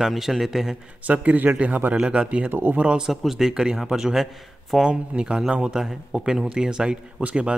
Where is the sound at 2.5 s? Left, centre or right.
Right.